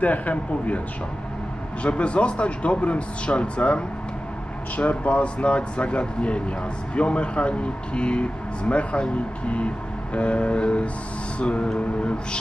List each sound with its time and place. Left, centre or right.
0.0 s speech: left
10.1 s speech: left